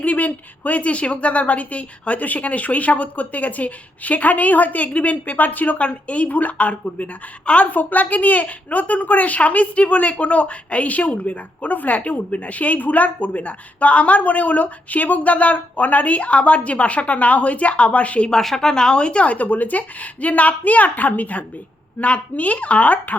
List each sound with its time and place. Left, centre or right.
0.0 s a sound: left
0.3 s a woman's voice: left
7.7 s a woman's voice: left
18.3 s a woman's voice: centre; by 23.1 s left